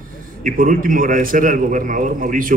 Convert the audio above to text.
Y por último, agradecerle al gobernador Mauricio.